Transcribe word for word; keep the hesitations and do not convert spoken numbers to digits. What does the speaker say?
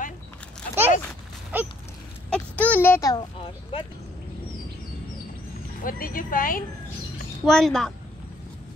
This, it, it's too little. Oh, but what did you find? One bug.